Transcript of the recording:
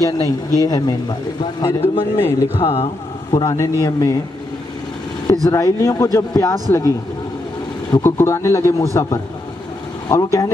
या नहीं, ये है मेन बात। निर्गमन में लिखा, पुराने नियम में, इजराइलियों को जब प्यास लगी वो कुड़कुड़ाने लगे मूसा पर और वो कहने